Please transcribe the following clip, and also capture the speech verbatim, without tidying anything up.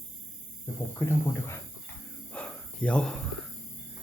เดี๋ยวผมขึ้นข้างบนดีกว่า เดี๋ยว